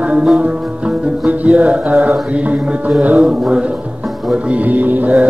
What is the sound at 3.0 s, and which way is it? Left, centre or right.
Music, centre.